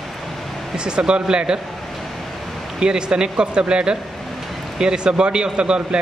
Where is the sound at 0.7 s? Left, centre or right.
Right.